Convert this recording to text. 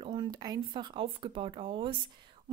Und einfach aufgebaut aus.